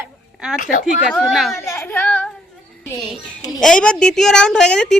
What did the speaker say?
আচ্ছা ঠিক আছে, না এইবার দ্বিতীয় রাউন্ড হয়ে গেছে।